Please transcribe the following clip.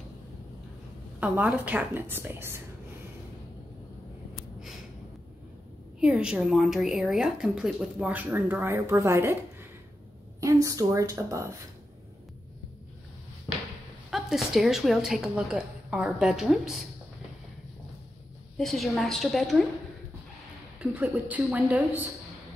A lot of cabinet space. Here's your laundry area, complete with washer and dryer provided, and storage above. Up the stairs, we'll take a look at our bedrooms. This is your master bedroom, complete with two windows.